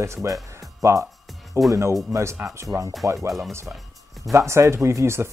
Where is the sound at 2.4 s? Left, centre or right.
Right.